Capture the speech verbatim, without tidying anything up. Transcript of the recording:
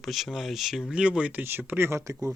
Починає чи вліво йти, чи пригати, коли.